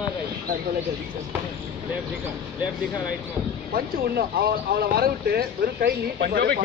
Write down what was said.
Left दिखा, left दिखा, right में। பஞ்சு ஒண்ணு அவளை வர விட்டு வெறும் கை நீட்டி.